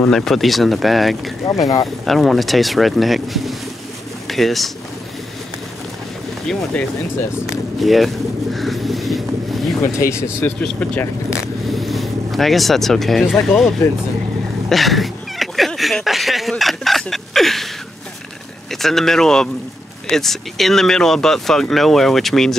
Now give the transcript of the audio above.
When they put these in the bag. Probably not. I don't want to taste redneck piss. You want to taste incest? Yeah. You can taste his sister's vagina. I guess that's okay. Just like all of Benson. It's in the middle of buttfuck nowhere, which means